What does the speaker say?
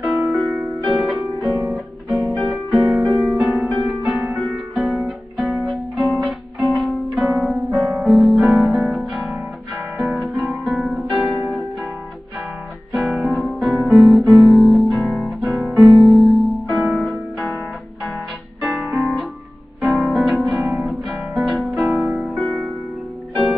(no speech)